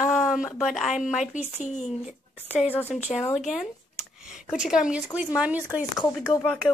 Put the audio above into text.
But I might be seeing Stay's Awesome channel again. Go check out our Musicallys. My Musical.ly is Colby Go Bronco.